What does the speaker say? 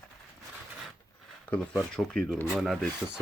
Kılıflar çok iyi durumda. Neredeyse.